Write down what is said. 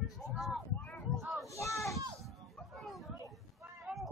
Oh, yes!